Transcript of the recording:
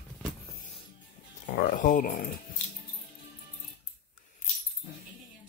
All right, hold on.